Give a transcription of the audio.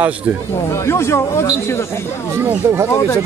Każdy. Józio, odwróć się do Zimą w Bełchatowie.